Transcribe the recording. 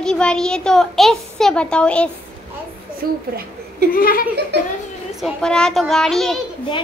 की बारी है तो एस से बताओ। एस। सुपरा। सुपरा तो गाड़ी है।